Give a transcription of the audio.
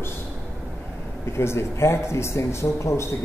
Because they've packed these things so close together.